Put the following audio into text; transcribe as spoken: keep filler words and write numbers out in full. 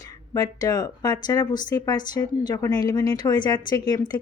But বাচ্চারা বুঝতেই পারছেন, যখন এলিমিনেট হয়ে যাচ্ছে গেম থেকে।